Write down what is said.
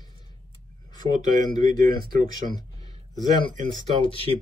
Photo and video instruction. Then install chip.